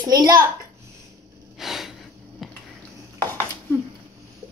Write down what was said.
Me luck.